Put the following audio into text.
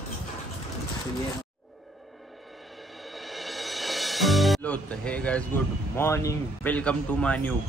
Hello, तो hey guys, good morning, welcome to my new.